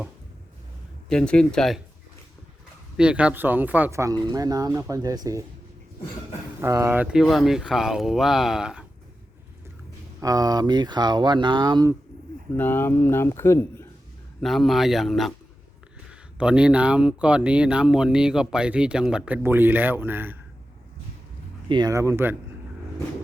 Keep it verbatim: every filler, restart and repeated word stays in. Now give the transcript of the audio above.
เย็นชื่นใจ นี่ครับสองฝากฝั่งแม่น้ำนครชัยศรี เอ่อที่ว่ามีข่าวว่า เอ่อมีข่าวว่าน้ำ น้ำน้ำขึ้น น้ำมาอย่างหนัก ตอนนี้น้ำก้อนนี้น้ำมวลนี้ก็ไปที่จังหวัดเพชรบุรีแล้วนะ นี่ครับเพื่อนๆ